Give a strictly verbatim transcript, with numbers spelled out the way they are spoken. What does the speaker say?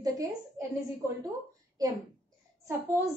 The case n is equal to m. Suppose.